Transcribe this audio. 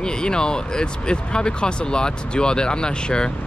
You know, it's probably costs a lot to do all that. I'm not sure.